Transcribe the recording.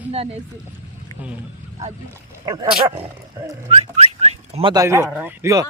అనేసి. అది. అమ్మ దా, ఇదిగో ఇదిగో.